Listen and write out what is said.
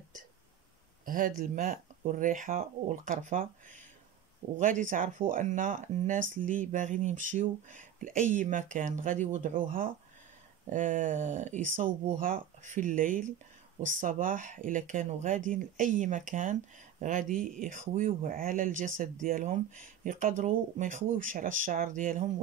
هاد الماء والريحه والقرفه. وغادي تعرفوا ان الناس اللي باغيين يمشيو لأي مكان غادي يوضعوها، يصوبوها في الليل والصباح. الا كانوا غاديين لأي مكان غادي يخويوه على الجسد ديالهم، يقدروا ما يخويوش على الشعر ديالهم.